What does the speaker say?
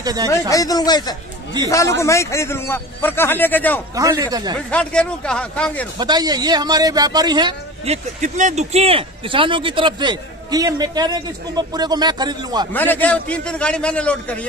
मैं खरीद लूंगा इसे, किसानों को मैं ही खरीद लूंगा, पर कहाँ लेके जाऊँ? कहाँ लेकर जाएं? बिलघाट गेरू, कहाँ गेरू? बताइए। ये हमारे व्यापारी हैं, ये कितने दुखी हैं किसानों की तरफ से कि ये मैं कह रहे हैं कि इसको मैं पूरे को मैं खरीद लूंगा। मैंने गया 3-3 गाड़ी मैंने लोड करी है।